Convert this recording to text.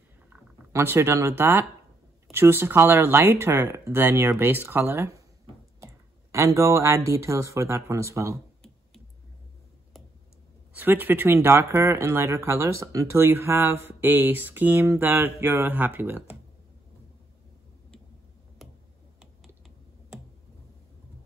Once you're done with that, choose a color lighter than your base color and go add details for that one as well. Switch between darker and lighter colors until you have a scheme that you're happy with.